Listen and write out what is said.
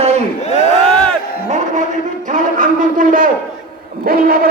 মৌলবাদের বিরুদ্ধে আঙ্গুল তুলব। মোল্লা।